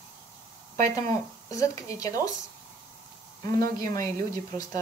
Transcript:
Поэтому заткните нос. Многие мои люди просто